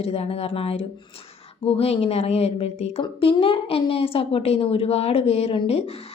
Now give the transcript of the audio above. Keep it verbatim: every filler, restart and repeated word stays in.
ഇതാണ്. കാരണം ആ ഒരു ഗുഹ ഇങ്ങനെ ഇറങ്ങി വരുമ്പോഴത്തേക്കും പിന്നെ എന്നെ സപ്പോർട്ട് ചെയ്യുന്ന ഒരുപാട് പേരുണ്ട്.